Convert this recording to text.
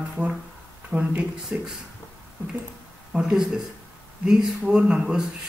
4 26. Okay, what is this? These four numbers.